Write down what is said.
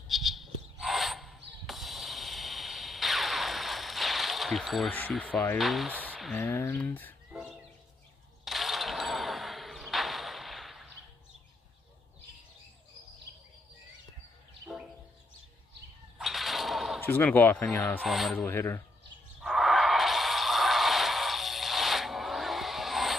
Before she fires, and she was gonna go off anyhow, so I might as well hit her.